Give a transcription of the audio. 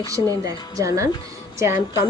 সেকশনে জানান যে I am.